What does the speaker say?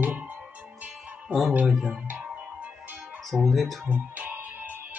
Un voyage sans détour.